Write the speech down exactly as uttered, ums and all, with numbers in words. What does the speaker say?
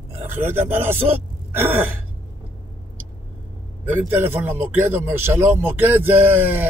אנחנו לא יודע מה לעשות. מרים טלפון למוקד, אומר שלום, מוקד זה.